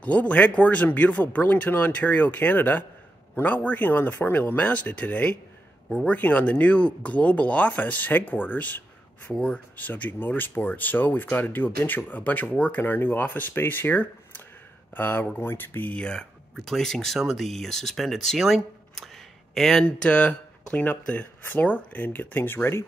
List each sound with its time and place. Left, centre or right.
0.0 s speech: centre
16.0 s speech: centre; by 22.8 s left